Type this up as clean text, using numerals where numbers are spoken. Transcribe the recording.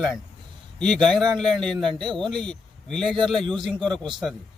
Land. ఈ గైరాన్ land ఏంటంటే only విలేజర్ల using కొరకు వస్తుంది.